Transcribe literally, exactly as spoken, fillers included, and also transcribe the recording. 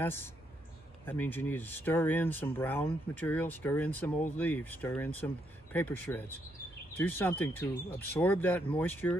That means you need to stir in some brown material, stir in some old leaves, stir in some paper shreds. Do something to absorb that moisture.